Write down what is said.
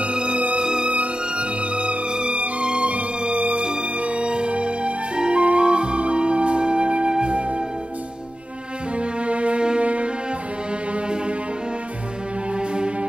(no speech)